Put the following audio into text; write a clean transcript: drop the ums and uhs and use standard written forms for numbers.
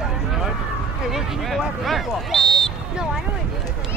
Hey, where can you go after that ball? No, I know what it is.